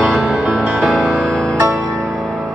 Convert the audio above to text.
(no speech)